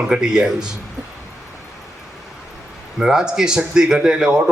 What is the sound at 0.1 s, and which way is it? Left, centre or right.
Speech, centre.